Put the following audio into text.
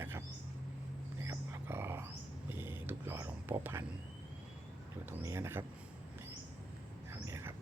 นะครับ นี่ครับแล้วก็มีรูปหล่อหลวงพ่อผัน อยู่ตรงนี้นะครับ แถวนี้ครับ